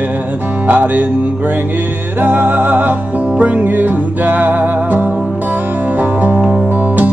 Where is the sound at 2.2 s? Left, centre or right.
Right.